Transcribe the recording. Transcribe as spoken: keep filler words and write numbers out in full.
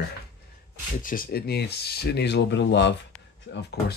It just, it needs, it needs a little bit of love, of course.